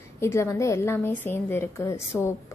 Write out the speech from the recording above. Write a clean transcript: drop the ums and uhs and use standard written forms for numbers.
இதில் வந்து எல்லாமே சேர்ந்து இருக்குது. சோப்.